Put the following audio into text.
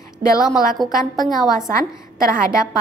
dalam melakukan pengawasan terhadap